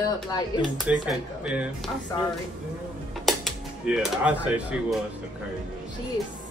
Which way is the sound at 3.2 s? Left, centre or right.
Centre.